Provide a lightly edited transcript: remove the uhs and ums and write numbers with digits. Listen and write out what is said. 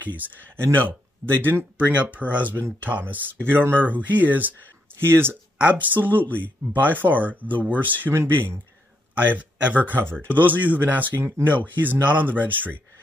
Keyes. And no, they didn't bring up her husband, Thomas. If you don't remember who he is, he is absolutely, by far, the worst human being I have ever covered. For those of you who've been asking, no, he's not on the registry.